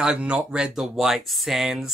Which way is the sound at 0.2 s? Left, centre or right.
Right.